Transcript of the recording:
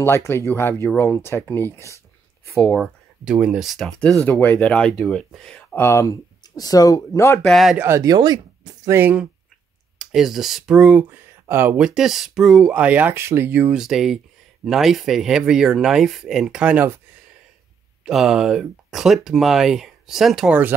Likely you have your own techniques for doing this stuff. This is the way that I do it. So not bad. The only thing is the sprue. With this sprue, I actually used a knife, a heavier knife, and kind of clipped my centaurs.